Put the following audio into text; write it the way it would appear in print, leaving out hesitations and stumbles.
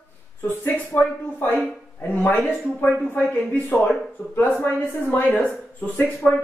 So 6.25 and minus 2.25 can be solved. So plus minus is minus. So 6.